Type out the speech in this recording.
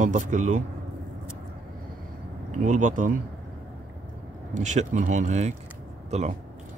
نظف كله، والبطن نشق من هون هيك طلعوا.